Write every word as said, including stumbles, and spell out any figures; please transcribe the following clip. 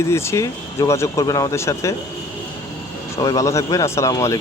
দিয়েছি, যোগাযোগ করবেন আমাদের সাথে। সবাই ভালো থাকবেন, আসসালামু আলাইকুম।